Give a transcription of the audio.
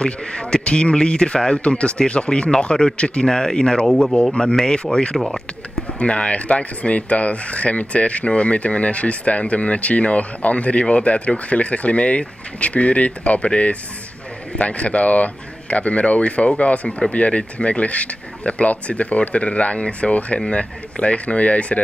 bisschen der Teamleader fehlt und dass ihr so ein bisschen nachrutscht in eine Rolle, wo man mehr von euch erwartet? Nein, ich denke es nicht. Da kommen zuerst nur mit einem Justin und einem Gino andere, die den Druck vielleicht ein bisschen mehr spüren. Aber ich denke, da geben wir alle Vollgas und probieren möglichst den Platz in den vorderen Rängen so können gleich noch in unserer